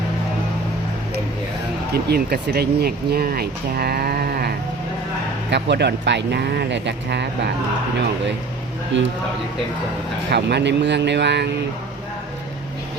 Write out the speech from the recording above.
กินอิ่มก็สิได้แยกย้ายจ้า กับหัวดอนปลายนาแหละนะคะบาดนี้พี่น้องเอ้ย เขายังเต็มส่ง เข้ามาในเมืองในวัง